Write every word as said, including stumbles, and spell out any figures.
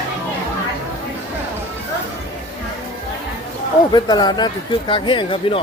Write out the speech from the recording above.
โอ้เป็นตลาดนัดที่คึกคักแห้งครับพี่น้อง